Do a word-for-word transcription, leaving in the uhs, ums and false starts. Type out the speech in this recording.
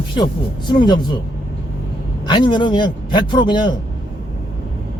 필요 없고 수능 점수 아니면은 그냥 백 퍼센트 그냥.